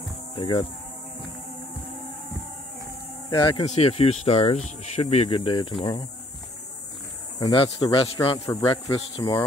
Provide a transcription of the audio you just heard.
They got, yeah, I can see a few stars. Should be a good day tomorrow. And that's the restaurant for breakfast tomorrow.